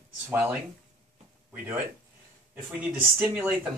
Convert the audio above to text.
Swelling, we do it. If we need to stimulate the